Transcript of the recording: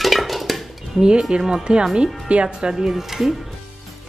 নিয়ে এর মধ্যে আমি পেঁয়াজটা দিয়ে দিচ্ছি।